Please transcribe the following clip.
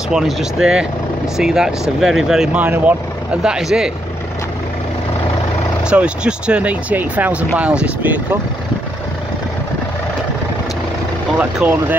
One is just there. You see that? Just a very, very minor one. And that is it. So it's just turned 88,000 miles, this vehicle. All that corner there.